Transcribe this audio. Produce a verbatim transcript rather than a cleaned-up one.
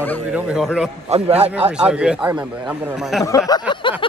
Don't be, don't be hard on. I'm, I, I, I, so good. I remember, and I'm gonna remind you.